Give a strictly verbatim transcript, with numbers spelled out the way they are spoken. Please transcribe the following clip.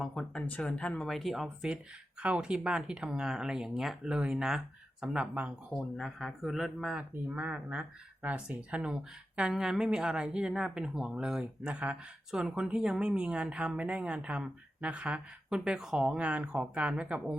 บางคนอัญเชิญท่านมาไว้ที่ออฟฟิศเข้าที่บ้านที่ทำงานอะไรอย่างเงี้ยเลยนะสำหรับบางคนนะคะ คือเลิศมากดีมากนะ ราศีธนู การงานไม่มีอะไรที่จะน่าเป็นห่วงเลยนะคะ ส่วนคนที่ยังไม่มีงานทำไม่ได้งานทำนะคะ คุณไปของานขอการไว้กับองค์